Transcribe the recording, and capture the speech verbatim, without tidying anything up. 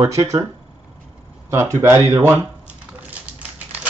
Or Chychrun. Not too bad either one.